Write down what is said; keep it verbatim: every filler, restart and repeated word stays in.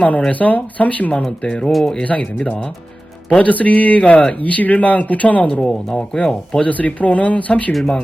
원에서 삼십만 원대로 예상이 됩니다. 버즈 쓰리가 이십일만 구천 원으로 나왔고요. 버즈 쓰리 프로는 삼십일만.